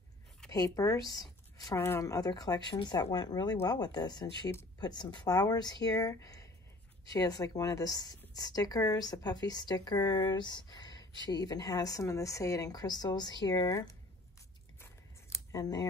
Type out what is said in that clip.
papers from other collections that went really well with this. And she put some flowers here. She has like one of the stickers, the puffy stickers. She even has some of the Say It in Crystals here and there.